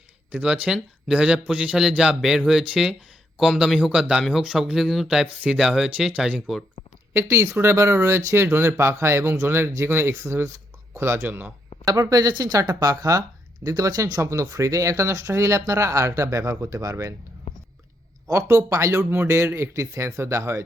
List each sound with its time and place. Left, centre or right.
0.3 s speech: centre
6.1 s speech: centre
7.1 s speech: right
11.3 s speech: right
11.9 s speech: right
14.2 s speech: right
18.3 s speech: right